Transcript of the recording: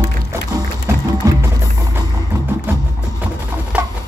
(no speech)